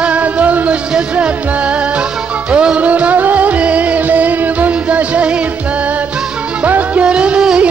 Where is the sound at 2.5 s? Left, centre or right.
Centre.